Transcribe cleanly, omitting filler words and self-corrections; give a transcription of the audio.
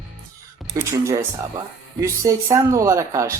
Üçüncü hesaba 180 dolara karşılık.